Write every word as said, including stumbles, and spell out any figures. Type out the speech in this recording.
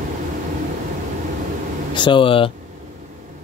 So, uh,